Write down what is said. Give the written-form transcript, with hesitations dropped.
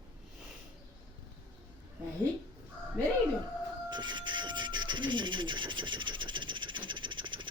Nereye gidiyorsun?